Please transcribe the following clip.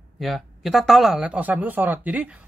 Ya, kita tahu lah LED Osram itu sorot. Jadi